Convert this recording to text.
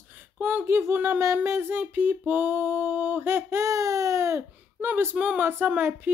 Come give una, my amazing people. Hey, hey. No be small matter, my people.